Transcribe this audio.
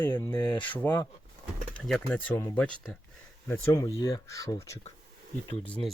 Не шва, як на цьому, бачите? На цьому є шовчик. І тут знизу.